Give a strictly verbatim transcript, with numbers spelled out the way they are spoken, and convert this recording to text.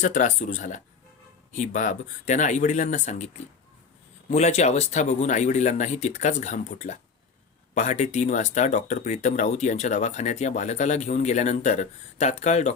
त्रास सुरू झाला. ही बाब त्यानं आईवडिलांना सांगितली. मुलाची अवस्था बघून आईवडिलांनाही तितकाच घाम फुटला. पहाटे तीन वाजता डॉक्टर प्रीतम राऊत यांच्या दवाखान्यात या बालकाला घेऊन गेल्यानंतर तात्काळ डॉ.